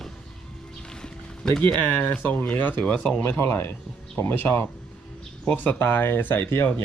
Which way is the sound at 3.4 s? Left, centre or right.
Left.